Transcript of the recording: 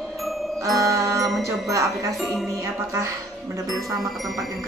Mencoba aplikasi ini apakah benar-benar sama ke tempat yang